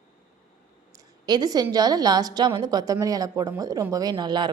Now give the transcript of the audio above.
எது செஞ்சாலும் லாஸ்ட்டாக வந்து கொத்தமல்லி இலை போடும்போது ரொம்பவே நல்லாயிருக்கும்.